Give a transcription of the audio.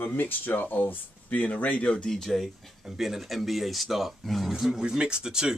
A mixture of being a radio DJ and being an NBA star. We've mixed the two.